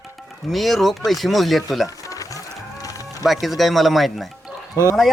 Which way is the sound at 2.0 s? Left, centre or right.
Left.